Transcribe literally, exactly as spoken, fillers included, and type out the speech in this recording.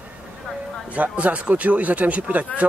Za, zaskoczyło i zacząłem się pytać, co